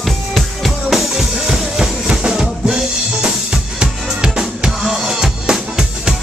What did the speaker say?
What a willing man.